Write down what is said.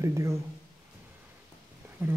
Приделал.